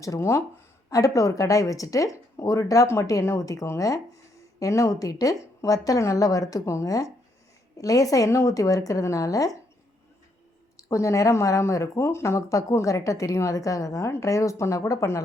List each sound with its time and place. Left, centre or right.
0.2 s speech: left
0.9 s speech: left
10.8 s speech: left